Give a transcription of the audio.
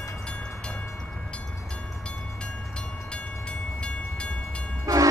(no speech)